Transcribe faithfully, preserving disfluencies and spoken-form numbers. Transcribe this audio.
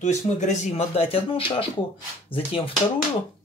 То есть мы грозим отдать одну шашку, затем вторую.